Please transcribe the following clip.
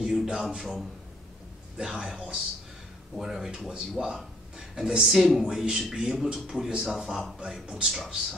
You down from the high horse, wherever it was you are. And the same way, you should be able to pull yourself up by your bootstraps.